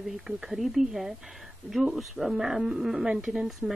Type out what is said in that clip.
Vehicle खरीदी है, जो उस मेंटेनेंस।